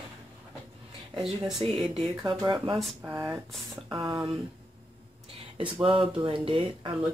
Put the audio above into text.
As you can see, it did cover up my spots. It's well blended.